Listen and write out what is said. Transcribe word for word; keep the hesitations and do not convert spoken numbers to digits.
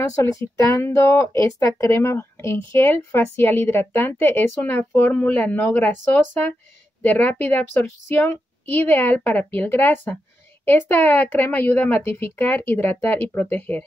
Solicitando esta crema en gel facial hidratante. Es una fórmula no grasosa de rápida absorción, ideal para piel grasa. Esta crema ayuda a matificar, hidratar y proteger.